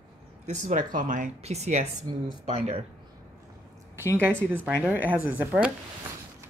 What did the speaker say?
This is what I call my PCS Move binder. Can you guys see this binder? It has a zipper.